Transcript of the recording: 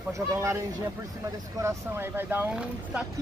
Vou jogar uma laranjinha por cima desse coração aí, vai dar um destaque.